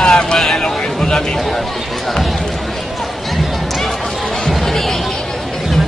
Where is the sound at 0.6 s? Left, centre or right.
Centre.